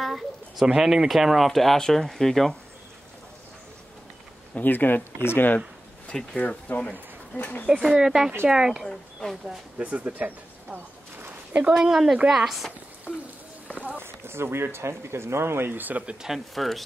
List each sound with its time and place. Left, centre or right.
0.0 s speech: centre
0.7 s speech: centre
4.6 s speech: left
6.1 s speech: centre
6.7 s speech: left
7.8 s speech: centre
8.8 s speech: centre
9.8 s a sound: right
11.7 s speech: centre
13.9 s speech: right
16.5 s speech: centre